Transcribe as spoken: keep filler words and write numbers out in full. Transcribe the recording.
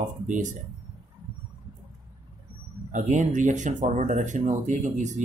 Base है। Again reaction forward direction में होती है क्योंकि इस।